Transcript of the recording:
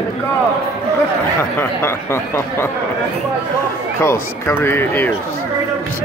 Coles, cover your ears.